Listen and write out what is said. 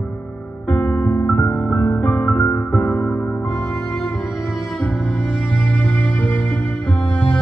(no speech)